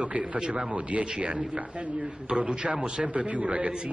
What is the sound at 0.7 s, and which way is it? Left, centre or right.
A man's voice, right.